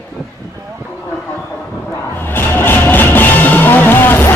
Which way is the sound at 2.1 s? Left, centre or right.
Left.